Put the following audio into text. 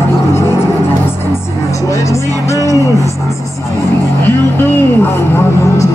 When we move, you move.